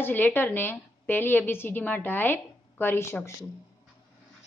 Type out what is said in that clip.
જ લેટરને પહેલી એબીસીડીમાં ટાઈપ કરી શકશું.